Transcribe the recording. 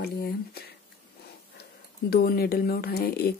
लिए हैं, दो नीडल में उठाए, एक।